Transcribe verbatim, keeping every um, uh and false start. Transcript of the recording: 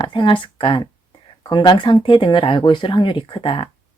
생활습관, 건강 상태 등을 알고 있을 확률이 크다.